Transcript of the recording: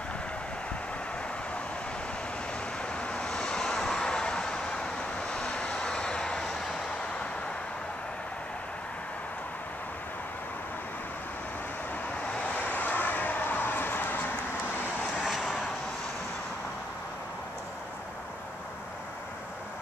(no speech)